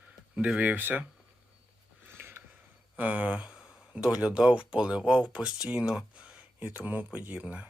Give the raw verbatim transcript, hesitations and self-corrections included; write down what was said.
Дивився, е, доглядав, поливав постійно і тому подібне.